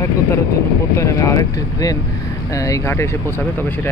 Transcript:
উদ্ধারের জন্য প্রত্যয় নামে আরেকটি ট্রেন এই ঘাটে এসে পৌঁছাবে, তবে সেটা।